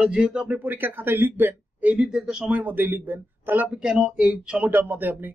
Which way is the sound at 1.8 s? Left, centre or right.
Right.